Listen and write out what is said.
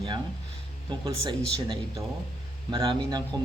Tungkol sa issue na ito. Marami nang